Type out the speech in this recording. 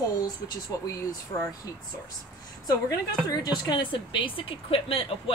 Coals, which is what we use for our heat source. So we're going to go through just kind of some basic equipment of what